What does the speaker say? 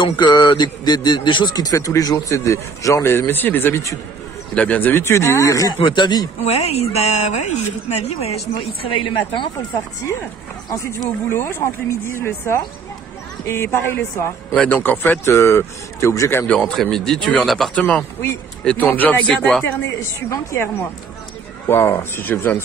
Donc des choses qu'il te fait tous les jours, c'est des genre les, mais si, les habitudes. Il a bien des habitudes, il rythme ta vie. Ouais, il rythme ma vie. Ouais, il se réveille le matin, faut le sortir. Ensuite, je vais au boulot, je rentre le midi, je le sors. Et pareil le soir. Ouais, donc en fait, tu es obligé quand même de rentrer midi. Tu vis en appartement. Oui. Et ton job, c'est quoi? Alternée. Je suis banquière, moi. Waouh, si j'ai besoin de